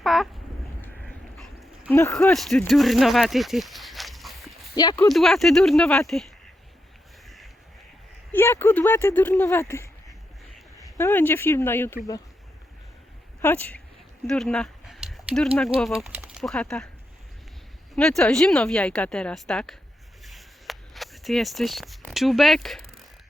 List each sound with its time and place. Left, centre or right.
0.0 s a sound: centre
0.8 s crow: centre
4.7 s speech: centre
5.0 s speech: centre
8.3 s speech: centre
13.4 s speech: centre
17.9 s speech: centre
20.2 s a sound: centre